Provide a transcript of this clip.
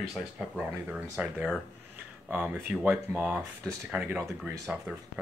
Pre-sliced pepperoni, they're inside there. If you wipe them off just to kind of get all the grease off their